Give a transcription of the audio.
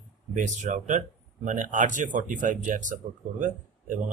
Based router, মানে RJ45 Jack support করবে এবং।